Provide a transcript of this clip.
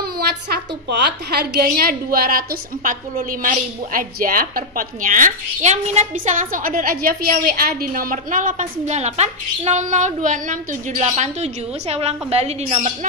Muat satu pot, harganya 245.000 aja per potnya. Yang minat bisa langsung order aja via WA di nomor 0898 0026787. Saya ulang kembali di nomor.